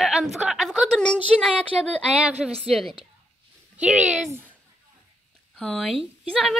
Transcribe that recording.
I forgot to mention I actually have a servant. Here he is. Hi. He's not even